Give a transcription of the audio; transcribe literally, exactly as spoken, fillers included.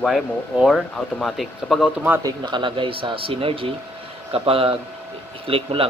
Wire mo or automatic. Kapag automatic, nakalagay sa Synergy. Kapag i-click mo lang.